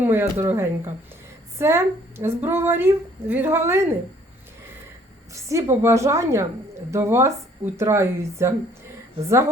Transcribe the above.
Моя дорогенька. Це з Броварів від Галини. Всі побажання до вас утраюються. За.